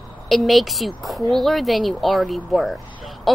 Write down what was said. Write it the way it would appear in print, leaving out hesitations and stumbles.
It makes you cooler than you already were.